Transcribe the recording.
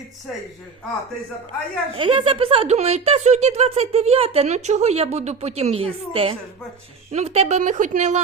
Цей же. А, ти а я ж. Я записала, думаю, та сьогодні 29, ну чого я буду потім лізти? Ну, це ж бачиш. Ну, в тебе ми хоч не.